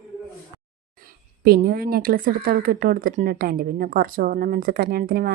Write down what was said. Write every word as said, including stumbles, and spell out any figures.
പിന്നെ ഒരു നെക്ലസ് എടുത്ത് അവൾക്ക് ഇട്ട് കൊടുത്തിട്ടുണ്ട് കേട്ടോ. എന്റെ പിന്നെ കുറച്ച് ഓർണമെൻറ്റ്സ് കല്യാണത്തിന്.